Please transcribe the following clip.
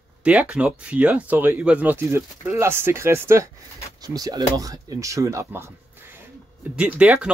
Der Knopf hier, sorry, überall sind noch diese Plastikreste. Ich muss die alle noch in schön abmachen. Der Knopf.